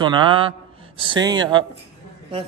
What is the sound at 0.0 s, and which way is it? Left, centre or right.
A man's voice, centre.